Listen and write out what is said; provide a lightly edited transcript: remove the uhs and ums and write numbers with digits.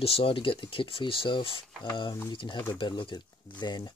Decide to get the kit for yourself, you can have a better look at it then.